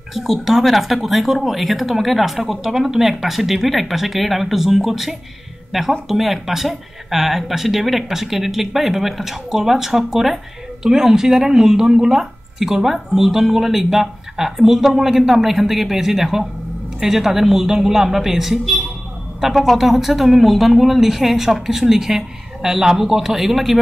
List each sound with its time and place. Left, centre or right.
0.1 s speech: centre